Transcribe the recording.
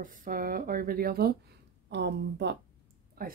Prefer over the other, but I